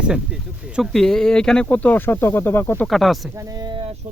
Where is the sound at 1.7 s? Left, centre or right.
Left.